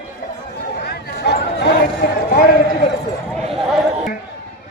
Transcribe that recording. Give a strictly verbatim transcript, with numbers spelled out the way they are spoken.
மாடு வெற்றி பெற்றது.